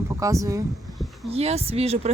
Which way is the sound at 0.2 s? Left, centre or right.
Centre.